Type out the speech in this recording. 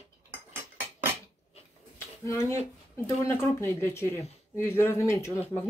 Но они довольно крупные для черри. Есть гораздо меньше. У нас.